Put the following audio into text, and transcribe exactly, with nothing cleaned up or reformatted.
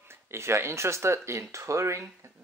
If you are interested in touring